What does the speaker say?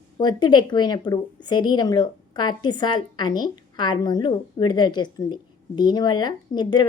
ఒత్తిడి ఎక్కువైనప్పుడు శరీరంలో కార్టిసాల్ అనే హార్మోన్లు విడుదల చేస్తుంది. దీనివల్ల నిద్ర.